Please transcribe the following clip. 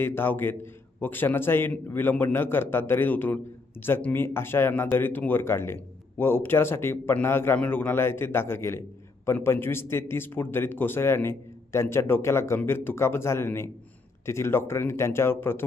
धाव घेत व क्षणाचाही विलंब न करता दरीत उतरून जखमी आशा यांना दरीतून वर काढले व उपचारासाठी पन्हाळा ग्रामीण रुग्णालय येथे दाखल केले. पण 25 ते 30 फूट दरीत कोसळल्याने त्यांच्या डोक्याला गंभीर दुखापत झाल्याने तेथील डॉक्टरांनी त्यांच्यावर प्रथम.